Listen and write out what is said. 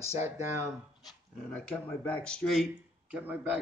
Sat down and I kept my back straight, kept my back.